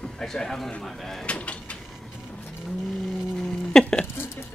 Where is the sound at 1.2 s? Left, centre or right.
Left.